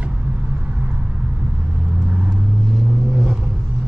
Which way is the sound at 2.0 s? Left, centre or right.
Right.